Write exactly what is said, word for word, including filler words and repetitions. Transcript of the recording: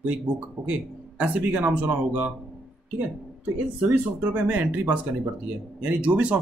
Quick book, okay, S A P का नाम सुना होगा, ठीक है। तो इन सभी सॉफ्टवेयर पे हमें एंट्री पास करनी पड़ती है, यानी जो भी सॉफ्टवेयर।